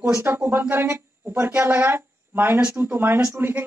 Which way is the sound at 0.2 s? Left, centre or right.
Right.